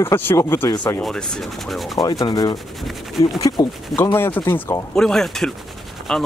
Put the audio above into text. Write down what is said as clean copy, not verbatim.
がしごくという作業。そうですよ、これを。乾いたので、結構ガンガンやっちゃっていいんですか？俺はやってる。